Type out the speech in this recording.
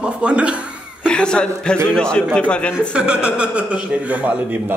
Mal, Freunde. Das ist halt persönliche Präferenzen. Ne? Stell die doch mal alle nebeneinander.